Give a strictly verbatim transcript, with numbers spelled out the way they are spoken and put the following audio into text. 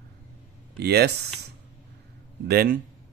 Yes. Then.